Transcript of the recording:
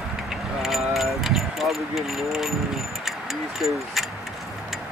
Probably get noon these days.